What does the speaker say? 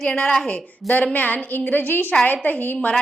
येणार आहे. दरम्यान इंग्रजी शाळेतही मराठी.